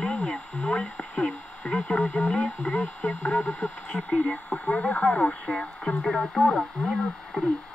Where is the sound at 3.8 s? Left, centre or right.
Left.